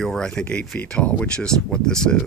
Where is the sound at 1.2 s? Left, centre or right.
Centre.